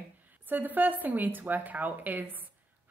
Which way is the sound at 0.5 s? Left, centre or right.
Right.